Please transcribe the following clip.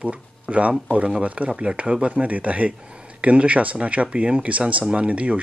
राम औरंगाबादकर आपल्या ठळक बातम्या देत आहे. केंद्र शासनाच्या PM किसान सन्मान निधी योजने.